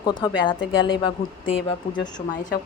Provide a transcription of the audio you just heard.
কোথাও বেড়াতে গেলে বা ঘুরতে বা পুজোর সময় এসব।